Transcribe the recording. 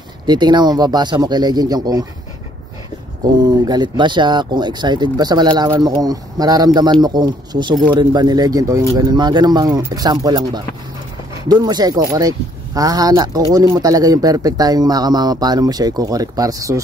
Titingnan mo, mababasa mo kay Legend yung kung galit ba siya, kung excited, basta malalaman mo kung mararamdaman mo kung susugurin ba ni Legend o yung ganun. Mga ganun bang example lang ba. Doon mo siya i-correct. Kukunin mo talaga yung perfect timing mga kamama, paano mo siya i-correct para sa susunod.